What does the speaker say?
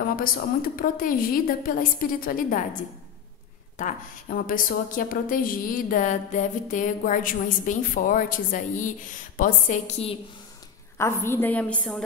É uma pessoa muito protegida pela espiritualidade, tá? É uma pessoa que é protegida, deve ter guardiões bem fortes aí. Pode ser que a vida e a missão.